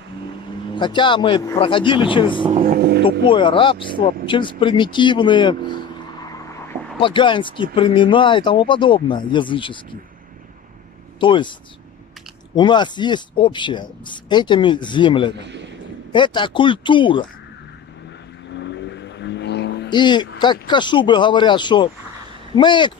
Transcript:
Хотя мы проходили через тупое рабство, через примитивные паганские племена и тому подобное, языческие. То есть у нас есть общее с этими землями. Это культура. И как кашубы говорят, что мы к